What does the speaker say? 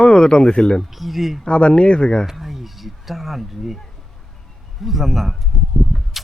মতো টান দিছিলেন। কি রে? আদার নিয়ে গেছে গা। আই রে টান রে, বুঝলাম না।